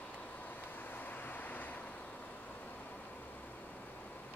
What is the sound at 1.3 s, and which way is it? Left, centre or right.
Vehicle, left.